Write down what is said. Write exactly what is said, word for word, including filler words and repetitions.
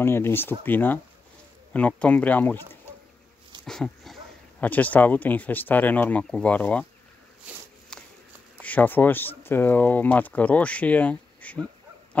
Din stupină, în octombrie a murit. Acesta a avut o infestare enormă cu varoa și a fost o matcă roșie și